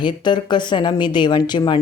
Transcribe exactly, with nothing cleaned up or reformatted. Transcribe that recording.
तर कसं आहे ना, मी देवांची मांडणी.